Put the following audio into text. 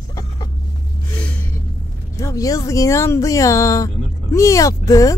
Ya yazık, inandı ya. İnanır tabii. Niye yaptın?